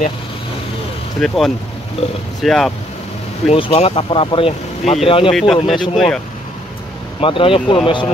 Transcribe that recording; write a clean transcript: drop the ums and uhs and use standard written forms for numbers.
Ya. Slip on. Siap. Mulus banget upper-uppernya. Materialnya full mesh semua. Ya. Materialnya full mesh semua.